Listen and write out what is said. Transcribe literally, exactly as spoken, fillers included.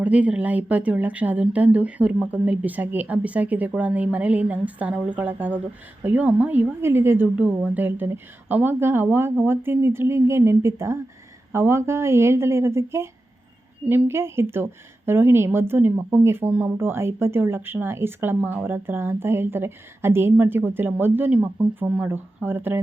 ಹೊಡೆದಿದ್ರಲ್ಲ ಇಪ್ಪತ್ತೇಳು ಲಕ್ಷ, ಅದನ್ನು ತಂದು ಇವ್ರ ಮಖದ ಮೇಲೆ ಬಿಸಾಕಿ. ಆ ಬಿಸಾಕಿದರೆ ಕೂಡ ಈ ಮನೇಲಿ ನಂಗೆ ಸ್ಥಾನ ಉಳ್ಕೊಳ್ಳೋಕ್ಕಾಗೋದು. ಅಯ್ಯೋ ಅಮ್ಮ, ಇವಾಗ ಎಲ್ಲಿದೆ ದುಡ್ಡು ಅಂತ ಹೇಳ್ತಾನೆ. ಅವಾಗ ಅವಾಗ ಅವತ್ತಿನ ಇದರಲ್ಲಿ ನಿಮಗೆ ನೆನಪಿತ್ತಾ? ಅವಾಗ ಹೇಳ್ದಲೇ ಇರೋದಕ್ಕೆ ನಿಮಗೆ ಇತ್ತು. ರೋಹಿಣಿ, ಮೊದಲು ನಿಮ್ಮ ಅಪ್ಪಂಗೆ ಫೋನ್ ಮಾಡಿಬಿಟ್ಟು ಆ ಇಪ್ಪತ್ತೇಳು ಲಕ್ಷನ ಇಸ್ಕೊಳಮ್ಮ ಅವ್ರ ಹತ್ರ ಅಂತ ಹೇಳ್ತಾರೆ. ಅದೇನು ಮಾಡ್ತೀವಿ ಗೊತ್ತಿಲ್ಲ, ಮೊದಲು ನಿಮ್ಮ ಅಪ್ಪಂಗೆ ಫೋನ್ ಮಾಡು, ಅವ್ರ ಹತ್ರ.